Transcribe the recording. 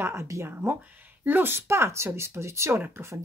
Abbiamo, lo spazio a disposizione, approfondiamo.